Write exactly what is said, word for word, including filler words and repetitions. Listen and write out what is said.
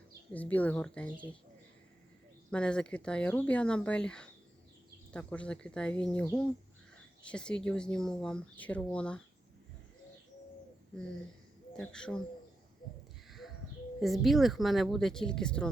З білих гортензій. У мене заквітає Рубі Анабель, також заквітає Вінні Гум. Щас відео зніму вам, червона. Так що з білих в мене буде тільки.